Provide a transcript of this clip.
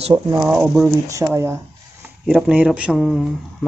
Na overweight siya kaya hirap na hirap siyang.